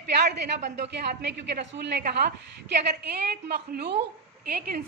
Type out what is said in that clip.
प्यार देना बंदों के हाथ में, क्योंकि रसूल ने कहा कि अगर एक मखलूक, एक।